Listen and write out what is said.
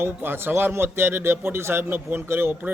હું સવારમાં અત્યારે ડેપ્યુટી સાહેબને ફોન કર્યો, ઓપરેટર.